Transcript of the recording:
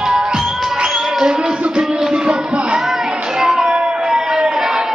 E adesso finire di Coppa.